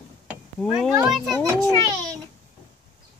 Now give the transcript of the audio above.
We're going to the train.